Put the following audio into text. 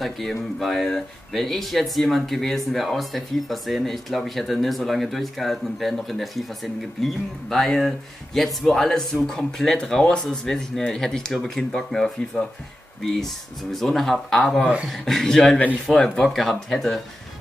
Geben, weil wenn ich jetzt jemand gewesen wäre aus der FIFA-Szene, ich glaube, ich hätte nicht so lange durchgehalten und wäre noch in der FIFA-Szene geblieben, weil jetzt, wo alles so komplett raus ist, weiß ich nicht, hätte ich glaube keinen Bock mehr auf FIFA, wie ich es sowieso nicht habe, aber ich meine, wenn ich vorher Bock gehabt hätte,